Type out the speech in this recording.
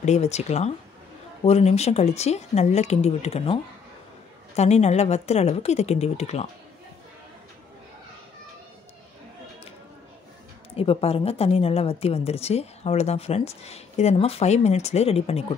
அப்படியே வச்சுக்கலாம். ஒரு நிமிஷம் கழித்து நல்லா கிண்டி விட்டுக்கணும். தண்ணி நல்லா வத்துற அளவுக்கு இதை கிண்டி விட்டுக்கலாம். இப்போ பாருங்கள், தண்ணி நல்லா வற்றி வந்துருச்சு. அவ்வளோதான் ஃப்ரெண்ட்ஸ். இதை நம்ம 5 மினிட்ஸ்லேயே ரெடி பண்ணி